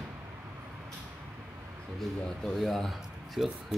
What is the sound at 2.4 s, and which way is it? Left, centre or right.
Speech, centre.